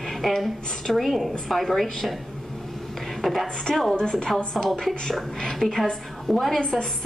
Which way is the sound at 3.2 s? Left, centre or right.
Centre.